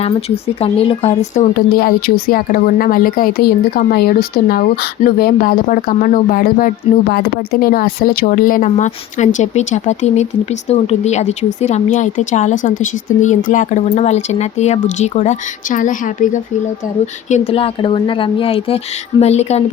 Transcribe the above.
ప్రేమ చూసి కన్నీళ్లు కారుస్తూ ఉంటుంది. అది చూసి అక్కడ ఉన్న మల్లిక అయితే, ఎందుకమ్మా ఏడుస్తున్నావు, నువ్వేం బాధపడకమ్మా, నువ్వు బాధపడితే నేను అస్సలు చూడలేనమ్మా అని చెప్పి చపాతీని తినిపిస్తూ ఉంటుంది. అది చూసి రమ్య అయితే చాలా సంతోషిస్తుంది. ఇంతలో అక్కడ ఉన్న వాళ్ళ చిన్నత్తయ్య బుజ్జి కూడా చాలా హ్యాపీగా ఫీల్ అవుతారు. ఇంతలో అక్కడ ఉన్న రమ్య అయితే మల్లికని.